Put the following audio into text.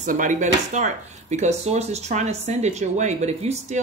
Somebody better start, because source is trying to send it your way. But if you still